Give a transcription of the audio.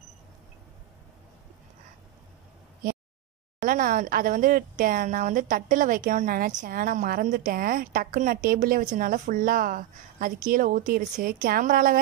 அதனால் நான் அதை வந்து நான் வந்து தட்டில் வைக்கணும்னு நினச்சேன், ஆனால் மறந்துட்டேன். டக்குன்னு நான் டேபிளே வச்சதுனால ஃபுல்லாக அது கீழே ஊற்றிருச்சு. கேமராவில்.